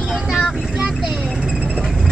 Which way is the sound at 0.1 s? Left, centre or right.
Centre.